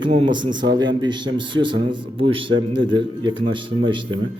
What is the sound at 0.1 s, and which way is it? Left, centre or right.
Speech, centre.